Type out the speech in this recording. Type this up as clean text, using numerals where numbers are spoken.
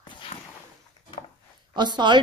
और सॉल्ट।